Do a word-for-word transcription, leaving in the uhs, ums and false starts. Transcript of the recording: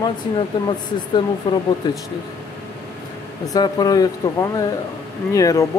Na temat systemów robotycznych. Zaprojektowane nie roboty.